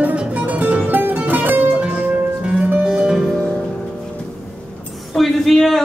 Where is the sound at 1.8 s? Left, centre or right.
Right.